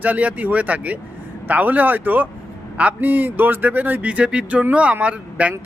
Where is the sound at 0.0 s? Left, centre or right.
Centre.